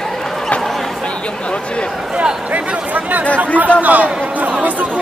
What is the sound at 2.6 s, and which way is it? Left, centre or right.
A man's voice, right.